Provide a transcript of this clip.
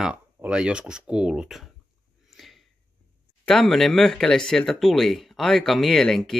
Olen joskus kuullut. Tämmönen möhkäle sieltä tuli. Aika mielenkiintoinen.